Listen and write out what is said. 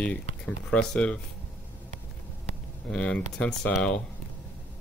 Compressive and tensile.